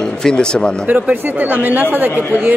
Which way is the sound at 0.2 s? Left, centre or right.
Centre.